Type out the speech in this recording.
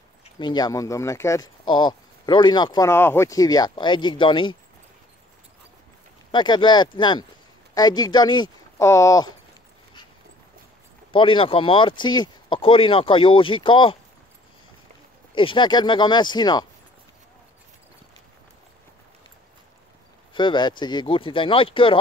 Mindjárt mondom neked. A Rolinak van a, hogy hívják? A egyik Dani. Neked lehet, nem. Egyik Dani, a Palinak a Marci, a Korinak a Józsika, és neked meg a Messina. Fölvehetsz egy gurtnit, egy nagy kör.